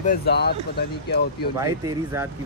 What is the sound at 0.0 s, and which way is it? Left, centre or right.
Speech, left.